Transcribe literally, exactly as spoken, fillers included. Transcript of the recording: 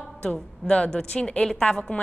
Do, do Tinder, ele tava com uma